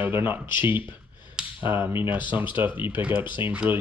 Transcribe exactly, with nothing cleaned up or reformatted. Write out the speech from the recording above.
They're not cheap. Um, you know, some stuff that you pick up seems really